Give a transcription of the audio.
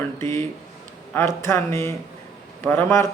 అర్థాన్ని పరమార్థ.